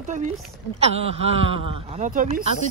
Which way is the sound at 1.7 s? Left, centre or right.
Centre.